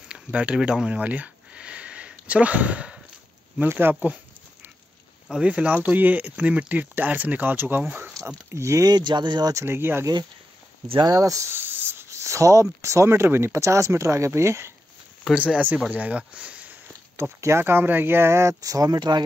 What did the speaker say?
Battery भी down होने वाली है। चलो मिलते हैं आपको। अभी फ़िलहाल तो ये इतनी मिट्टी टायर से निकाल चुका हूँ। अब ये ज़्यादा से ज़्यादा चलेगी आगे, ज़्यादा से ज़्यादा 100 मीटर भी नहीं, 50 मीटर आगे पे ये फिर से ऐसे ही बढ़ जाएगा। तो अब क्या काम रह गया है, 100 मीटर आगे।